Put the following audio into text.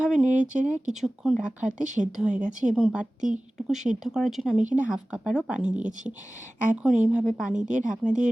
এভাবে নেড়ে চেড়ে কিছুক্ষণ রাখাতে সেদ্ধ হয়ে গেছে এবং বাড়তিটুকু সেদ্ধ করার জন্য আমি এখানে হাফ কাপ আরও পানি দিয়েছি। এখন এইভাবে পানি দিয়ে ঢাকনা দিয়ে।